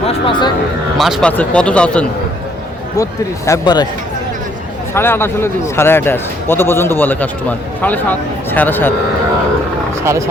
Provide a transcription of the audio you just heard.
মাস পাঁচেক। মাস পাঁচেক। কত চাচ্ছেন? 32। একবারে? 28.5 হলে দিব। 28.5। কত পর্যন্ত বলে কাস্টমার? 7.5। 7.5। সাড়ে।